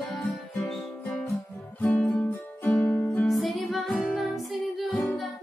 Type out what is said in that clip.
Seni benden, seni dünden.